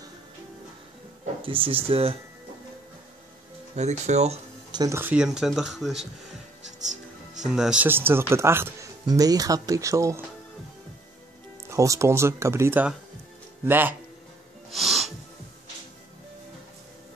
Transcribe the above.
Dit is de, weet ik veel, 2024. Dus het is een 26.8 megapixel. Hoofdsponsor, Cabrita. Nee.